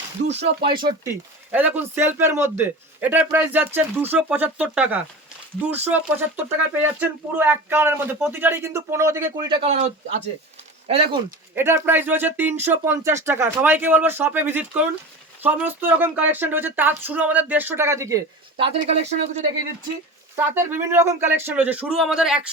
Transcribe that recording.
265। এই দেখুন সেলফের মধ্যে, এটার প্রাইস যাচ্ছে 275 টাকা। 275 টাকা পেয়ে যাচ্ছেন পুরো এক কালারের মধ্যে। প্রতিটারই কিন্তু 15 থেকে 20টা কালার আছে। এই দেখুন, এটার প্রাইস রয়েছে 350 টাকা। সবাইকে বলবো শপে ভিজিট করুন, সমস্ত রকম কালেকশন রয়েছে। তাঁত শুরু আমাদের 150 টাকা থেকে। তাঁতের কালেকশনও কিছু দেখিয়ে দিচ্ছি। তাঁতের বিভিন্ন রকম কালেকশন রয়েছে। শুরু আমাদের 100।